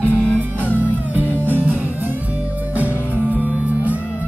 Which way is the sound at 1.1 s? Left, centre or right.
Right.